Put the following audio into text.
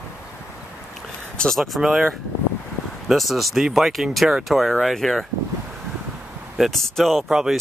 Does this look familiar? This is the biking territory right here. It's still probably